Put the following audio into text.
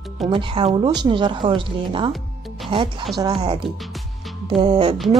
وما نحاولوش نجرحوا رجلينا بهاد الحجرة هذه. بنوع.